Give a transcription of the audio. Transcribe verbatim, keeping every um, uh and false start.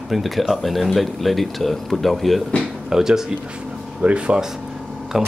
Bring the cat up and then let, let it uh, put down here. I will just eat very fast. Come.